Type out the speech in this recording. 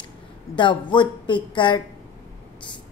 The woodpecker.